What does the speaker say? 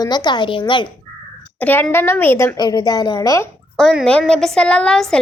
കാര്യങ്ങൾ രണ്ടെണ്ണം വീതം എഴുതാനാണ്. ഒന്ന്, നബി സല്ലല്ലാഹു.